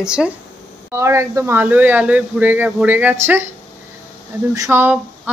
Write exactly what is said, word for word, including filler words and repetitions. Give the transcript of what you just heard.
আর একদম আলোয় আলোয় ভরে ভরে গেছে একদম সব।